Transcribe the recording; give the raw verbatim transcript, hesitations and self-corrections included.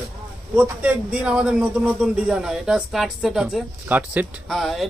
প্রত্যেক দিন আমাদের নতুন নতুন ডিজাইন হয়। এটা স্কার্ট সেট আছে। Skirt set. হ্যাঁ।